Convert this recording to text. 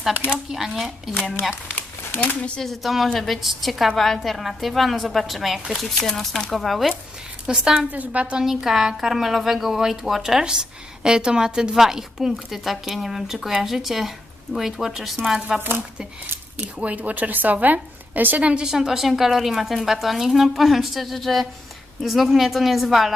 Tapioki, a nie ziemniak. Więc myślę, że to może być ciekawa alternatywa. No zobaczymy, jak te chipsy będą smakowały. Dostałam też batonika karmelowego Weight Watchers. To ma te dwa ich punkty takie, nie wiem, czy kojarzycie. Weight Watchers ma dwa punkty ich Weight Watchersowe. 78 kalorii ma ten batonik. No powiem szczerze, że znów mnie to nie zwala.